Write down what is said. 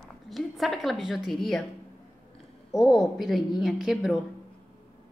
Sabe aquela bijuteria? Ô, piranhinha quebrou.